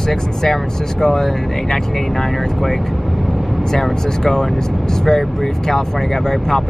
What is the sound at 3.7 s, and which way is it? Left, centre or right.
Speech, centre.